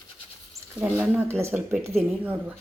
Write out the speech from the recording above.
ಸಕ್ಕರೆ ಎಲ್ಲನೂ ಹಾಕಿಲ್ಲ, ಸ್ವಲ್ಪ ಇಟ್ಟಿದ್ದೀನಿ, ನೋಡುವ.